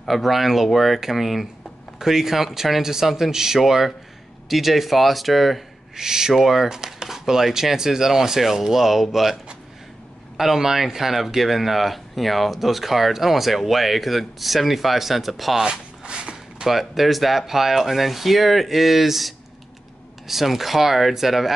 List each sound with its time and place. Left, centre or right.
0.1 s speech: centre
5.9 s speech: centre
15.6 s zipper: right
16.6 s speech: centre